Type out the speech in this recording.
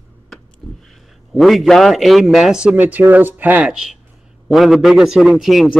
We got a massive materials patch. One of the biggest hitting teams.